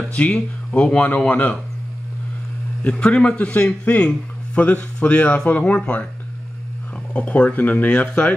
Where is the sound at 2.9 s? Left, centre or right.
Centre.